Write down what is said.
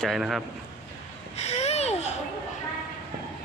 ใจนะครับ